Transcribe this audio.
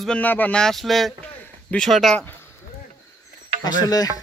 বুঝবেন না বা না আসলে বিষয়টা আসলে।